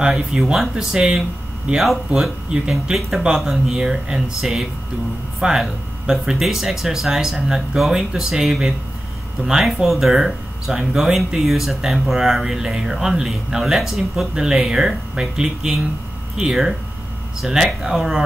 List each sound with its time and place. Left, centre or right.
0.0 s speech: centre
17.4 s speech: centre